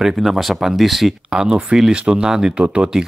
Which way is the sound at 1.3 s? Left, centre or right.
Centre.